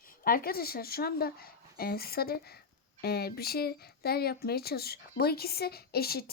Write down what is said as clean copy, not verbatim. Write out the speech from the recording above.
Arkadaşlar şu anda sarı bir şeyler yapmaya çalışıyor. Bu ikisi eşit.